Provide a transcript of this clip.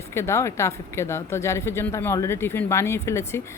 দাও, একটা আফিফকে দাও। তো জারিফের জন্য তো আমি অলরেডি টিফিন বানিয়ে ফেলেছি।